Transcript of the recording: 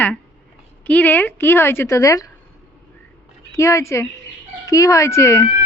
কি রে, কি হয়েছে তোদের? কি হয়েছে? কি হয়েছে?